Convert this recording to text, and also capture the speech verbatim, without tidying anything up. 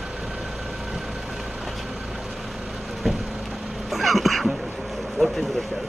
Court ఎందుకు వచ్చారు?